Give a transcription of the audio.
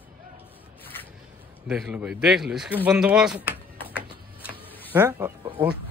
देख लो भाई, देख लो इसके बंदोबस्त है। और।